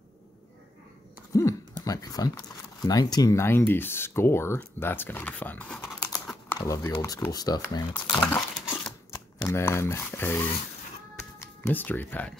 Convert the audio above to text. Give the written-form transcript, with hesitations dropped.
That might be fun. 1990 Score. That's going to be fun. I love the old school stuff, man. It's fun. And then a mystery pack.